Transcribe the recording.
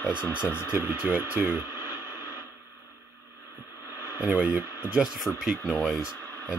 Has some sensitivity to it too. Anyway, you adjust it for peak noise, and